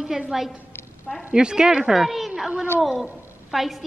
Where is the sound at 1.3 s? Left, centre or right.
Right.